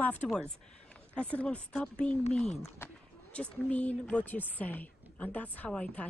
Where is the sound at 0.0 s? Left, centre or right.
Left.